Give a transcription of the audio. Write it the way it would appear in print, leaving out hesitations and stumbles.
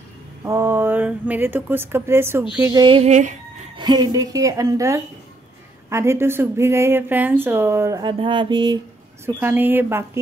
और मेरे तो कुछ कपड़े सूख भी गए हैं, ये देखिए अंदर आधे तो सूख भी गए हैं फ्रेंड्स, और आधा अभी सूखा नहीं है बाकी।